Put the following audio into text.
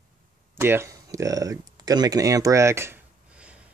Yeah, gotta make an amp rack.